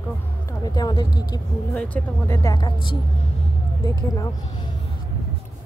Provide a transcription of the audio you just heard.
টবেতে আমাদের কি কি ফুল হয়েছে তোমাদের দেখাচ্ছি, দেখে নাও।